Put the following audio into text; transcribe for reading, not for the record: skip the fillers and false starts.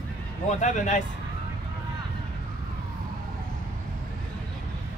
もう多分ないっす。